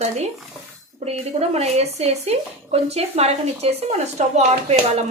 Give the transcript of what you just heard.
ఇప్పుడు ఇది కూడా మనం వేసేసి కొంచెం మరగనిచ్చేసి మనం స్టవ్ ఆర్పేవాళ్ళం.